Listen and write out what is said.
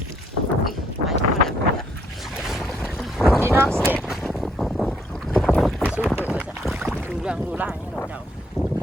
ไปพอแล้วพอแล้วพี่น้องเสีย สู้เปิดจ้ะดูเรื่องดูล่างให้เราเจ้า